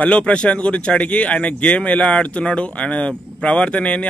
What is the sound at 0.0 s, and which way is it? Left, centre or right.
A man's voice, left.